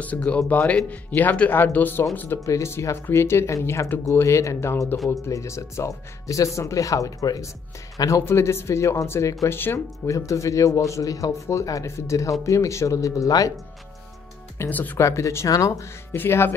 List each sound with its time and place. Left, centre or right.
0.0 s speech: centre
2.4 s speech: left
8.3 s speech: left
10.1 s speech: left
14.7 s speech: left
15.0 s speech: left